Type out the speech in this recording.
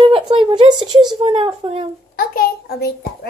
What flavor it is, so choose one out for him. Okay, I'll make that.